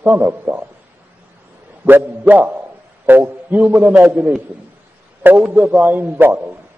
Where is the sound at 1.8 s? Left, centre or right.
Right.